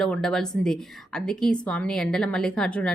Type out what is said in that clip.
ఉండవలసిందే. అందుకే ఈ స్వామిని ఎండల మల్లికార్జునుడు.